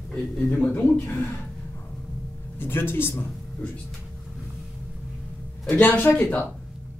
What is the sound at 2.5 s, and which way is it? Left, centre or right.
Speech, left.